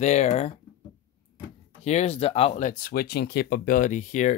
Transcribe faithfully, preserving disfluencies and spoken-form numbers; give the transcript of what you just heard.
There. Here's the outlet switching capability here.